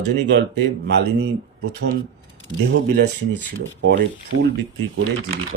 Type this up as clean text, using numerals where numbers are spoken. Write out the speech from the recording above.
রজনী গল্পে মালিনী প্রথম দেহবিলাসিনী ছিল, পরে ফুল বিক্রি করে জীবিকা।